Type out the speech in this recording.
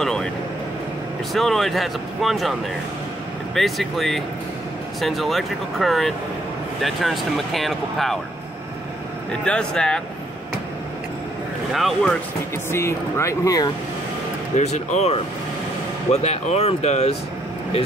Solenoid. Your solenoid has a plunge on there. It basically sends electrical current that turns to mechanical power. It does that. And how it works, you can see right in here, there's an arm. What that arm does is